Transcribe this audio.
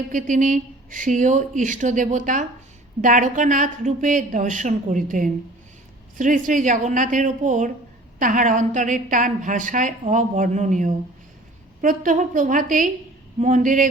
তিনি স্বীয় ইষ্টদেবতা দ্বারকানাথ রূপে দর্শন করিতেন। শ্রী শ্রী জগন্নাথের ওপর তাহার অন্তরের টান ভাষায় অবর্ণনীয়। প্রত্যহ প্রভাতেই মন্দিরে।